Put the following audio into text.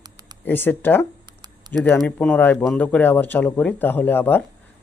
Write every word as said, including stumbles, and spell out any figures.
এই সেটটা যদি আমি পুনরায় বন্ধ করে আবার চালু করি, তাহলে আবার।